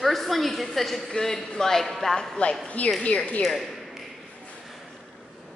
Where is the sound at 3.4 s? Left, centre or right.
Centre.